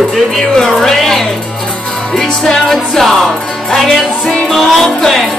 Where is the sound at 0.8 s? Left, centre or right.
Centre.